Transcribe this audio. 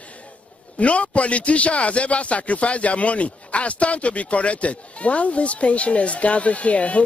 No politician has ever sacrificed their money. I stand to be corrected. While these pensioners gather here,